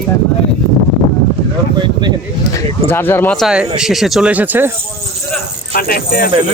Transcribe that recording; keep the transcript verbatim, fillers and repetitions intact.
যার যার মাচায় শেষে চলে এসেছে।